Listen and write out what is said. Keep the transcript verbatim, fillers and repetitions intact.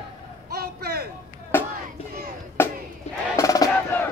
Open! One, two, three. And together!